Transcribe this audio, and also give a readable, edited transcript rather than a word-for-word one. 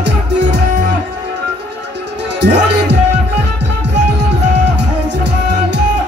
थोड़ी देर।